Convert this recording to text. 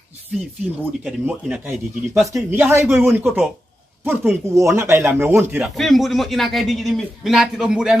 Fii mbuuɗi kadi mi moƴƴina kaydiiji ɗin. Parce que mi yahay goy woni koto. Porton ku wo naɓay lan mi wontira ton. Fii mbuuɗi moƴƴina kaydiiji ɗin mi naatti ɗo mbuuɗi an.